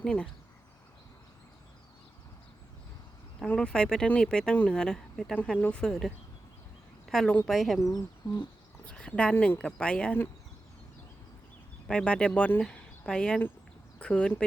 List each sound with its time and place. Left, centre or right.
0.0 s speech: centre
3.4 s speech: centre
4.8 s speech: centre
7.1 s a woman's voice: centre
7.8 s speech: left
8.9 s speech: centre
11.9 s speech: centre